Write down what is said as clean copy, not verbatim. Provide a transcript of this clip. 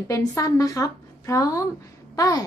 เป็นสั้นนะครับ พร้อมไป